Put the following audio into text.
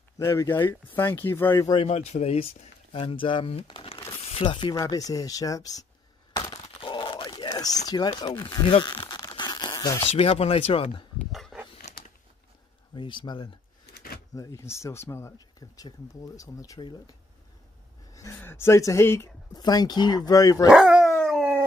There we go. Thank you very, very much for these. And fluffy rabbit's ear, Sherps. Oh, yes. Do you like... Oh, you know... No, should we have one later on? What are you smelling? Look, you can still smell that chicken ball that's on the tree, look. So Tahig, thank you very, very...